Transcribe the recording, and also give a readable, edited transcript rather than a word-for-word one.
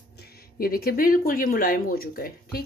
ये देखिए बिल्कुल ये मुलायम हो चुका है, ठीक।